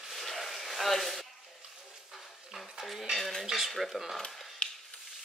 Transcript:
I like this. I have three, and then I just rip them up.